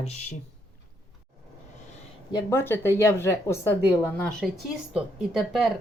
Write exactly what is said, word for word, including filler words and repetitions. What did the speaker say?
Як бачите, я вже осадила наше тісто, і тепер